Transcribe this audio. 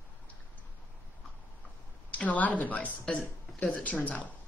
And a lot of advice, as it turns out.